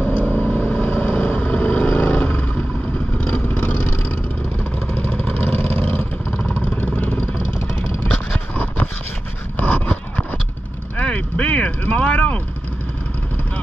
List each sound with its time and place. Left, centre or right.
0.1 s vehicle: left
5.3 s vehicle: left
9.6 s a sound: left
11.0 s vehicle: left